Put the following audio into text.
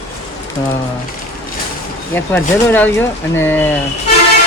તો એકવાર જરૂર આવજો અને.